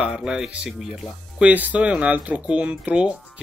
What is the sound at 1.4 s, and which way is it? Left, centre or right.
Speech, right.